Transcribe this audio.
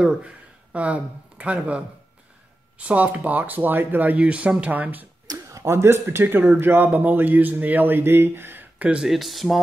Kind of a soft box light that I use sometimes. On this particular job, I'm only using the LED because it's small.